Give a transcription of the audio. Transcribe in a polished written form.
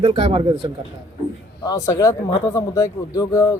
काय मार्गदर्शन करता? सगळ्यात महत्त्वाचा मुद्दा आहे की उद्योग.